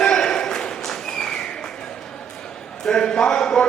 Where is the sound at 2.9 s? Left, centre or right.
Centre.